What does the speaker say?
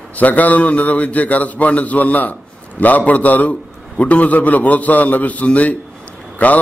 సకాలంలో నిర్వహించే కరస్పాండెన్స్ వలన లాభపడతారు. కుటుంబ సభ్యుల ప్రోత్సాహం లభిస్తుంది.